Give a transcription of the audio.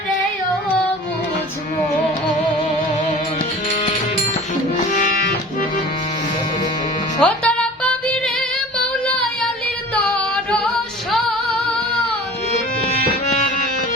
রে ও বুঝ মন। ও তারা পাবি রে মাওলা আলীর দর্শন।